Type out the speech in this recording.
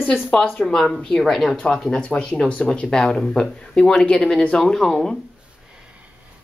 This is foster mom here right now talking. That's why she knows so much about him. But we want to get him in his own home.